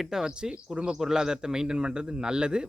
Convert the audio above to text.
வச்சு குடும்ப பொருளாதாரத்தை மெயின்டைன் பண்ணுறது நல்லது.